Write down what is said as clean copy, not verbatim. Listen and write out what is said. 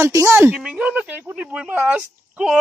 Antingan. Gimingaw na kay ko ni Boy Maas ko.